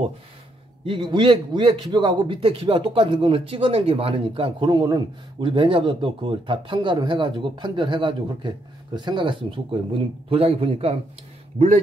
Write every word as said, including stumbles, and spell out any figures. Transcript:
이 위에 위에 기벽하고 밑에 기벽하고 똑같은 거는 찍어낸 게 많으니까 그런 거는 우리 매니아보다 또 그 다 판가름 해가지고 판별해가지고 그렇게 그 생각했으면 좋을 거예요. 뭐냐면 도자기 보니까 물레.